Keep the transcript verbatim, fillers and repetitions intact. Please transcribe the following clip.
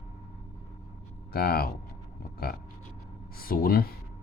เก้าแล้วก็ ศูนย์